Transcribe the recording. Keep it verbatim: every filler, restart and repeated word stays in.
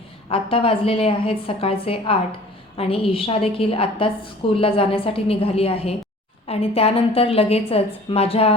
आत्ता वाजलेले आहेत सकाळचे आठ आणि ईशा देखील आत्ताच स्कूलला जाण्यासाठी निघाली आहे आणि त्यानंतर लगेचच माझ्या.